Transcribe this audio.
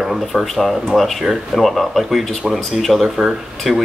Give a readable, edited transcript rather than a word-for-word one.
The first time last year and whatnot. Like, we just wouldn't see each other for 2 weeks.